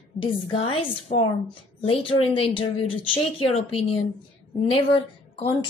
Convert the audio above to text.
disguised form later in the interview to check your opinion. Never contradict.